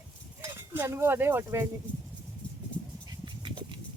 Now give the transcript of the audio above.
ನನಗೂ ಅದೇ ಹೊಟ್ಟೆ.